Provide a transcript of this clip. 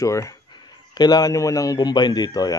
Sure. Kailangan nyo munang bombahin dito. Ayan.